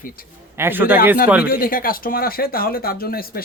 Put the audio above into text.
Fit. 100 টাকা square video দেখে customer আসে তাহলে তার জন্য।